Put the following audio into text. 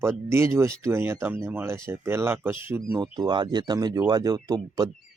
બધી જ વસ્તુ અહીંયા તમને મળે છે. પહેલાં કશું જ નહોતું. આજે તમે જોવા જાવ તો.